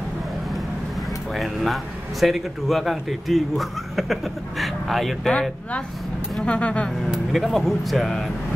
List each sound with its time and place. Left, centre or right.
1.3 s speech: centre
6.4 s speech: centre
7.1 s speech: centre